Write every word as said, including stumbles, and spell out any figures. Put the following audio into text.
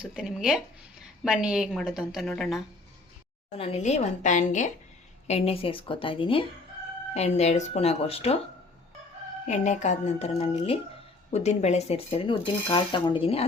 ಅನಿಸುತ್ತೆ ನಿಮಗೆ. ಬನ್ನಿ, ಹೇಗೆ ಮಾಡೋದು ಅಂತ ನೋಡೋಣ. ನಾನಿಲ್ಲಿ ಒಂದು ಪ್ಯಾನ್ಗೆ ಎಣ್ಣೆ ಸೇರಿಸ್ಕೊತಾ ಇದ್ದೀನಿ, ಒಂದು ಎರಡು ಸ್ಪೂನ್ ಆಗುವಷ್ಟು. ಎಣ್ಣೆ ಕಾದ ನಂತರ ನಾನಿಲ್ಲಿ ಉದ್ದಿನ ಬೇಳೆ ಸೇರಿಸ್ತಾ ಇದ್ದೀನಿ. ಉದ್ದಿನ ಕಾಳು ತೊಗೊಂಡಿದ್ದೀನಿ.